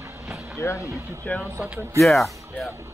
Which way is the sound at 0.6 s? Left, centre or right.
Left.